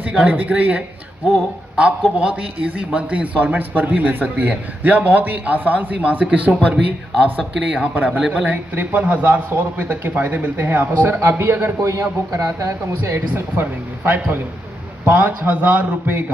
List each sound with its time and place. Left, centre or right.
0.0 s speech: centre
2.1 s speech: right
7.9 s speech: right
8.2 s speech: centre
8.5 s speech: right
11.1 s a man's voice: right
11.8 s speech: right
13.3 s speech: right